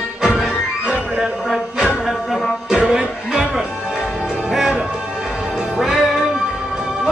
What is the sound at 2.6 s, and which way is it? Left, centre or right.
Music, centre.